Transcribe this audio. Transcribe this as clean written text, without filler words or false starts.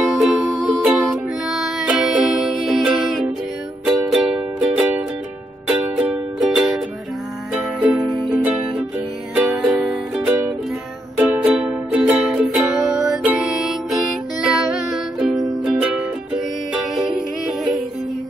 Blind too, but I can't help falling in love with you.